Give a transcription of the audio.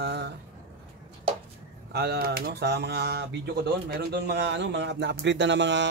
Ano, sa mga video ko doon. Meron doon mga ano, mga na-upgrade na mga.